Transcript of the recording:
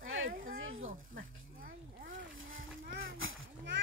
ای عزیزم.